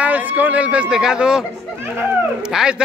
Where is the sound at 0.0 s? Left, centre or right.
Right.